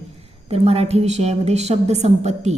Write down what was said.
तर मराठी विषयामध्ये शब्दसंपत्ती.